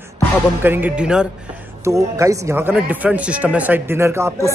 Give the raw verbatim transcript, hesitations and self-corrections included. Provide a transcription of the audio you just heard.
तो अब हम करेंगे डिनर। तो गाइस यहाँ का ना डिफरेंट सिस्टम है शायद डिनर का, आपको।